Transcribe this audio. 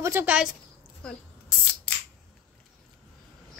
What's up, guys?